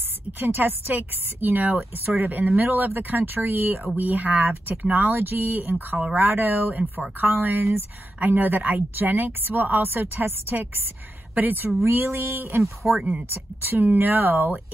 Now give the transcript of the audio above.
Can test ticks, you know, sort of in the middle of the country. We have Technology in Colorado and Fort Collins. I know that IGeneX will also test ticks, but it's really important to know